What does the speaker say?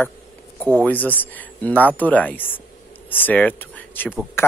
Coisas naturais, certo? Tipo